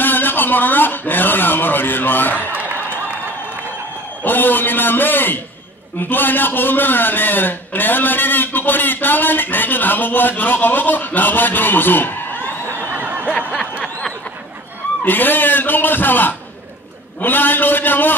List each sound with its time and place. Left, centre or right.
0.0 s a man's voice: left
2.5 s a sound: right
4.2 s a man's voice: left
12.9 s snicker: right
15.0 s a man's voice: left